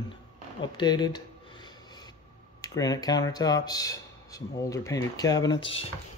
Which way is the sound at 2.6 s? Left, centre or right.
Centre.